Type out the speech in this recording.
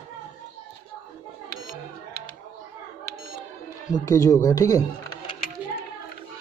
2 kg होगा, ठीक है।